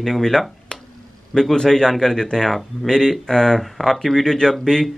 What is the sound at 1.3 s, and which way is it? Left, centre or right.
A man's voice, centre.